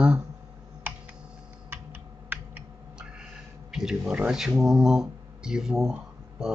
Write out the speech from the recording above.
Переворачиваем его.